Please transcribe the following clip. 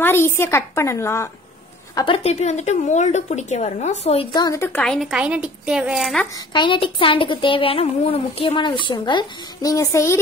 மாதிரி ஈஸியாக கட் பண்ணலாம். அப்புறம் திருப்பி வந்துட்டு மோல்டு பிடிக்க வரணும். ஸோ இதுதான் வந்துட்டு கைனடிக் சாண்டுக்கு தேவையான 3 முக்கியமான விஷயங்கள். நீங்கள்.